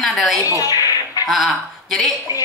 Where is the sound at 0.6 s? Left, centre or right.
Left.